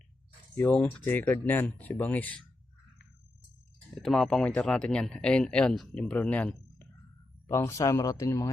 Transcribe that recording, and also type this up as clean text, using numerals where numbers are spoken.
Yung checkered na yan, si Bangis. Ito mga pang winter natin yan. Ayun, ayun, yung brown na yan. Pang summer natin yung mga.